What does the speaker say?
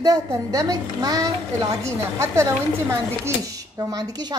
تندمج مع العجينة، حتى لو انت ما عندكيش.